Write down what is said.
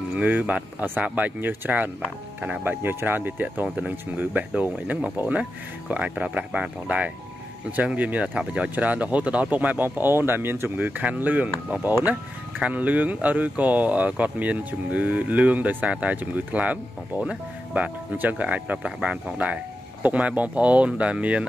ងឺបាទអាសាបែកញើសច្រើនបាទកាលណាបែកញើសច្រើនវាទាក់ទងទៅនឹងជំងឺបេះដូងអីហ្នឹងបងប្អូនណាក៏អាចប្រើប្រាស់បានផងដែរ។ អញ្ចឹងវាមានអត្ថប្រយោជន៍ច្រើនរហូតទៅដល់ពុកម៉ែបងប្អូនដែលមានជំងឺខាន់លឿងបងប្អូនណាខាន់លឿងឬក៏គាត់មានជំងឺលឿងដោយសារតែជំងឺថ្លើមបងប្អូនណាបាទអញ្ចឹងក៏អាចប្រើប្រាស់បានផងដែរ។ ពុកម៉ែបងប្អូនដែលមាន